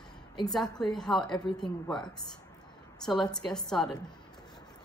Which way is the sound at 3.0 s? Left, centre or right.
Centre.